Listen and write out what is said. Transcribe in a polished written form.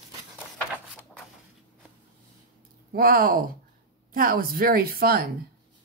Wow, that was very fun.